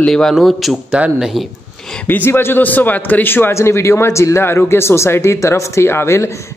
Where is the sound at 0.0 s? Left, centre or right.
Centre.